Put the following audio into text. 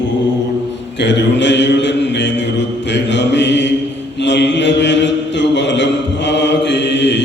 കരുണയുടെന്നെ നിർത്തണമേ, നല്ല പെരുത്തു വലം ഭാഗേ.